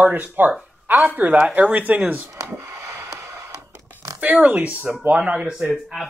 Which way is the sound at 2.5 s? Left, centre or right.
Right.